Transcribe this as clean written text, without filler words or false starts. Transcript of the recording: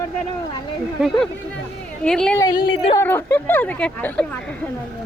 ಇರ್ಲಿಲ್ಲ, ಇಲ್ಲಿದ್ರು ಅವರು, ಅದಕ್ಕೆ.